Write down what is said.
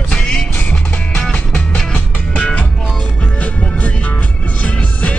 Up on Cripple Creek, she